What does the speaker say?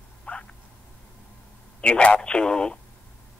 You have to.